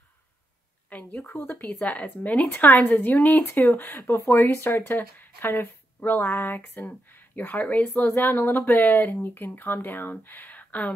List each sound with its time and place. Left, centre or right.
0.8 s speech: left
1.7 s speech: left